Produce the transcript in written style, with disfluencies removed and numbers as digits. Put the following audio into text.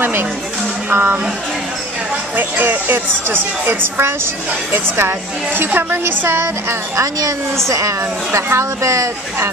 Swimming. It's fresh. It's got cucumber, he said, and onions and the halibut.